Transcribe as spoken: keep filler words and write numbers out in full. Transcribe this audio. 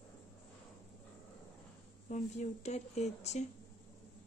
Computer age.